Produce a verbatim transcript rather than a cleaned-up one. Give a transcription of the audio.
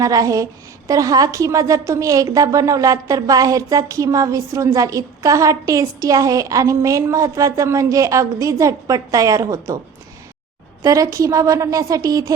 आहे. तर हा खिमा जर तुम्ही एकदा बनवलात तर बाहेरचा खिमा विसरून जाल, इतका हा टेस्टी आहे आणि मेन महत्त्वाचं म्हणजे अगदी झटपट तयार होतो. तर खिमा बनवण्यासाठी इथे.